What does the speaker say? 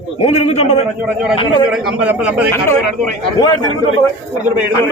3 250. 500, 500, 500, 50, 50, 50, 600, 600, 3250. 600, 700.